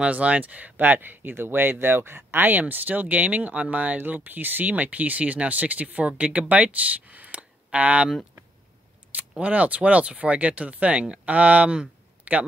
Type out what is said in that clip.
Those lines. But either way, though, I am still gaming on my little PC. My PC is now 64 gigabytes. What else? What else before I get to the thing? Got